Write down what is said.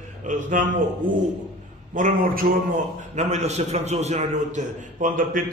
Znamo, moramo očuvamo, nemoj da se Francuzi naljute, pa onda pita.